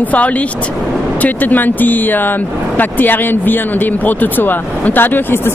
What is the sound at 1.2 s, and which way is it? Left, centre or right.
Speech, left.